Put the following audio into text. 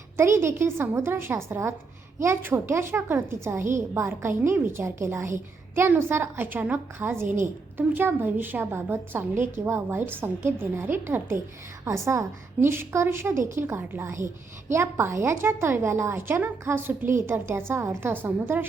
तरी देखील समुद्रशास्त्रात या छोट्याशा कृतीचाही बारकाईने विचार केला आहे. त्यानुसार अचानक खाज येणे तुमच्या भविष्याबाबत चांगले किंवा वाईट संकेत देणारे ठरते, असा निष्कर्ष देखील काढला आहे. या पायाच्या तळव्याला अचानक खाज सुटली तर त्याचा अर्थ समुद्र.